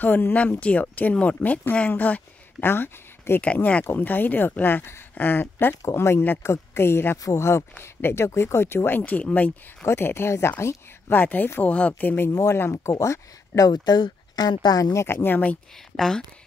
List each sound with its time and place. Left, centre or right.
0.3 s speech: left
2.6 s speech: left
3.3 s speech: left
5.8 s a woman's voice: left
9.8 s a woman's voice: left
11.1 s speech: left
12.4 s a woman's voice: left
12.9 s speech: left
14.3 s speech: left
15.0 s speech: left